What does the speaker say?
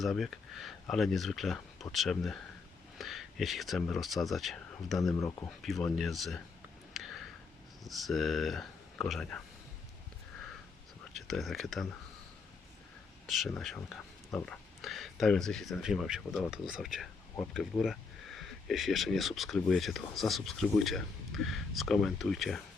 Zabieg, ale niezwykle potrzebny, jeśli chcemy rozsadzać w danym roku piwonię z korzenia. Zobaczcie, to jest jakie ten trzy nasionka. Dobra. Tak więc jeśli ten film Wam się podobał, to zostawcie łapkę w górę. Jeśli jeszcze nie subskrybujecie, to zasubskrybujcie, skomentujcie.